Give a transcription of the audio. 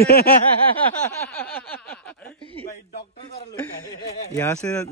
यहाँ से।